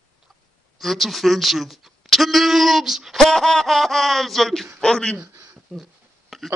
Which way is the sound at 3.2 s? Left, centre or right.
Centre.